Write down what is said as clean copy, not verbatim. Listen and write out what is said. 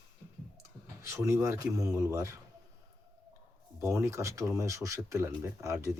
শনিবার কি মঙ্গলবার বৌনি কাস্টমারের সর্ষের তেল আনবে, আর যদি